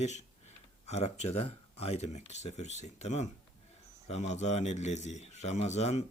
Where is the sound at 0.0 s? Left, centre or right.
Left.